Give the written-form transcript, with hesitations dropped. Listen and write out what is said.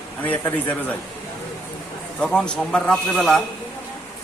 আমি একটা রিজার্ভে যাই। তখন সোমবার রাত্রেবেলা।